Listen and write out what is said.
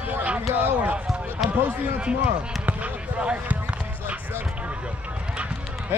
We got that one. I'm posting that tomorrow. Here we go.